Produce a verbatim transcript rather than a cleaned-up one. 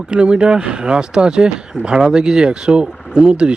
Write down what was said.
Kilometre রাস্তা আছে, ভাড়া দেখিয়েছে একশো উনত্রিশ।